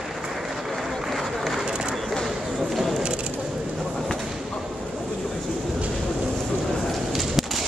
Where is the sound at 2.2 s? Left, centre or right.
Centre.